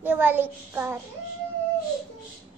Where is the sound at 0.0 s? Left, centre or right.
Centre.